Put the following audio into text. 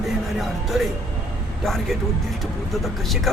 येणारे अडथळे, टार्गेट, उद्दिष्ट पूर्तता कशी.